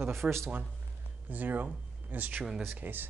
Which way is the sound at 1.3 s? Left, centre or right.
Right.